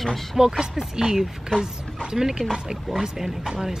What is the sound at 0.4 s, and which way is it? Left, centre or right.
Speech, centre.